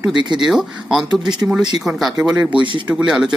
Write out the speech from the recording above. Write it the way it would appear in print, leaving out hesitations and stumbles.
একটু দেখে যেও। অন্তর্দৃষ্টিমূলক শিখন কাকে বলে, এর বৈশিষ্ট্যগুলি আলোচনা।